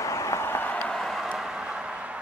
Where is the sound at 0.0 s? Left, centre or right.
Left.